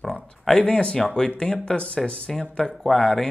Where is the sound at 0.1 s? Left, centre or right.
Left.